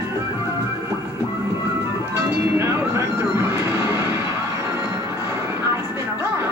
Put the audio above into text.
Now back to I spin around.